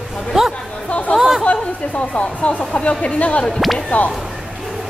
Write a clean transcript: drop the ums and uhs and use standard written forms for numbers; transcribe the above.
そうそうそう、そういうふうにして、そうそうそうそう、壁を蹴りながら打ってきて、そう。